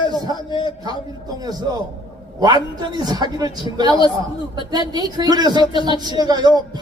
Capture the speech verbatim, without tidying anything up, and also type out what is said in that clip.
세상에 감일동에서 완전히 사기를 친 That was 거야. blue. But then they created 그래서 rigged election. 추미애가요.